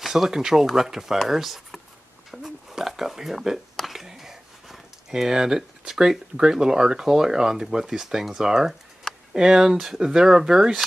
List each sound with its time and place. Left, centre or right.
0.0 s speech: centre
2.3 s a sound: centre
3.8 s speech: centre